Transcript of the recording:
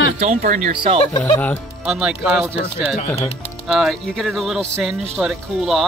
Don't burn yourself, unlike Kyle just did. You get it a little singed, let it cool off.